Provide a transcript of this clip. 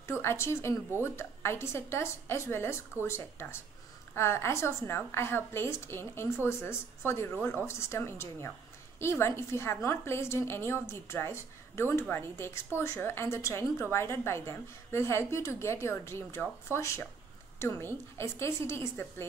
To achieve in both IT sectors as well as core sectors. As of now, I have placed in Infosys for the role of system engineer. Even if you have not placed in any of the drives, don't worry, the exposure and the training provided by them will help you to get your dream job for sure. To me, SKCD is the place.